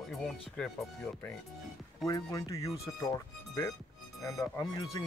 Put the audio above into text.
It won't scrape up your paint. We're going to use a Torx bit, and I'm using